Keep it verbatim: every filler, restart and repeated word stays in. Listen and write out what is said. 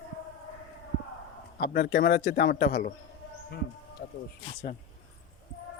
আপনার ক্যামেরার চেয়ে আমারটা ভালো। হুম, তা তো অবশ্যই। আচ্ছা।